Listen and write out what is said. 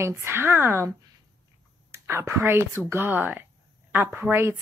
Time, I prayed to God. I prayed.